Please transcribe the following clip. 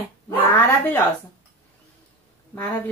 Maravilhosa. Maravilhosa.